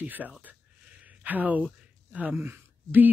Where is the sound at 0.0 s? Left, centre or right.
Right.